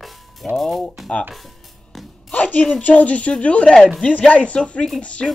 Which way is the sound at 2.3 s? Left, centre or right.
Left.